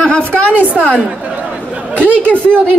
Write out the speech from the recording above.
Nach Afghanistan, Krieg geführt in